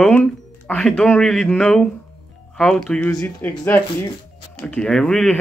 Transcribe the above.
I don't really know how to use it exactly. Okay, I really